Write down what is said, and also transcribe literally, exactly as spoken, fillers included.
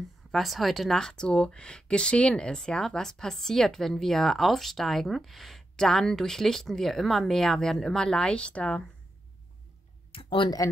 Was heute Nacht so geschehen ist, ja, was passiert, wenn wir aufsteigen, dann durchlichten wir immer mehr, werden immer leichter und